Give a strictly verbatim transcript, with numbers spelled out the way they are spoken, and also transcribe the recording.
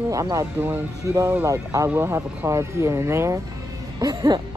I'm not doing keto. Like, I will have a carb here and there.